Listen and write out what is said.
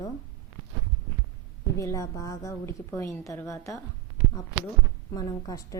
ఇవి ఇలా బాగా ఉడికిపోయిన తర్వాత అప్పుడు మనం కస్టర్డ్.